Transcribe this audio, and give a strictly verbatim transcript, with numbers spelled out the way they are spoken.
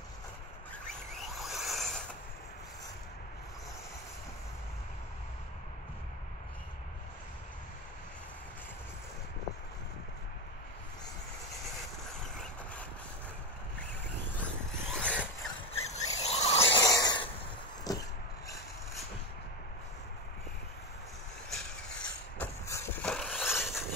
(no speech)